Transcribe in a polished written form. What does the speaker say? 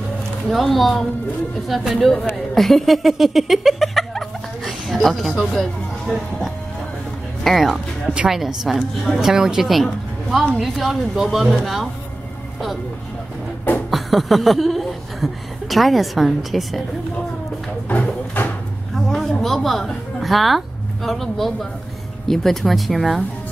No, Mom. It's not going to do it right. This is so good. Ariel, try this one. Tell me what you think. Mom, do you see all this boba in my mouth? Look. Try this one. Taste it. I want boba. Huh? All the boba. You put too much in your mouth?